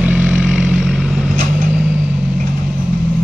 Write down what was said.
(no speech)